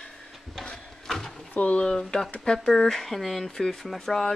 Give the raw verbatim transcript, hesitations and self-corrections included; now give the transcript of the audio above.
Full of Doctor Pepper and then food for my frog.